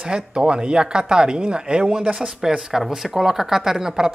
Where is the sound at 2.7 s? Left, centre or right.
Centre.